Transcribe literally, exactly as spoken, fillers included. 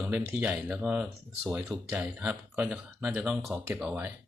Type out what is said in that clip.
เล่มที่ใหญ่แล้วก็สวยถูกใจนะครับ ก็น่าจะต้องขอเก็บเอาไว้